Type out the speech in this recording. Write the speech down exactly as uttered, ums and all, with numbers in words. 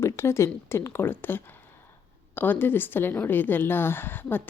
ಬಿಟ್ಟರೆ ತಿನ್ ತಿನ್ಕೊಳ್ಳುತ್ತೆ. ಒಂದೇ ದಿವಸದಲ್ಲೇ ನೋಡಿ ಇದೆಲ್ಲ ಮತ್ತೆ.